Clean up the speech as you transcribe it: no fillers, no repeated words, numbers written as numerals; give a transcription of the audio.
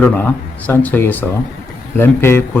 그러나 산책에서 램페의.